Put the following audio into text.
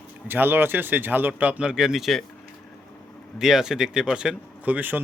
ঝালর আছে, সেই ঝালরটা আপনার গিয়ে নিচে দিয়ে আছে, দেখতে পাচ্ছেন খুবই সুন্দর।